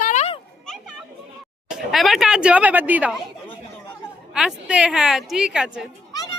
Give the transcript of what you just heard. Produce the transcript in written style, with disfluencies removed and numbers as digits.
এবার কাজ বাবা, এবার দিয়ে দাও আস্তে। হ্যাঁ ঠিক আছে।